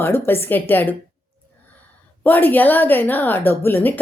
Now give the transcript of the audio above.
వాడు పసిగట్టాడు. వాడు ఎలాగైనా ఆ డబ్బులని.